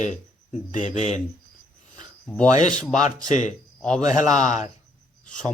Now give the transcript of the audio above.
দেবেন। বয়স বাড়ছে, অবহেলার।